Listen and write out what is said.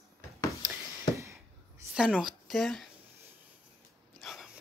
Stanotte.